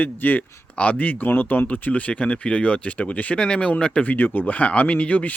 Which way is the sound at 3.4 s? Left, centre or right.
Left.